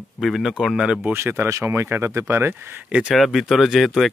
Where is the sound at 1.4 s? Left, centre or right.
Right.